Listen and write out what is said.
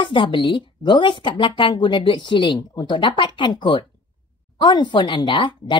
Dah beli, gores kat belakang guna duit syiling untuk dapatkan kod. On phone anda dan